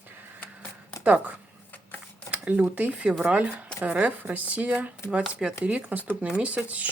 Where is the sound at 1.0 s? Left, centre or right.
Centre.